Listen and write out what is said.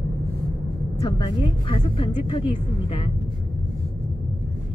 전방에 과속 방지턱이 있습니다.